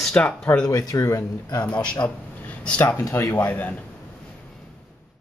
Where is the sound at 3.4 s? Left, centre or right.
Left.